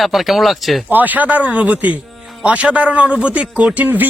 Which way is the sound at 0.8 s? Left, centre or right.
Right.